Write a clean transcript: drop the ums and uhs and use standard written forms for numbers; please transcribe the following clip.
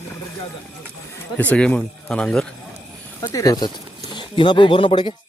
हे सगळे मिळून हा नांगर ठेवतात. इना पे उभरना पड़ेगा.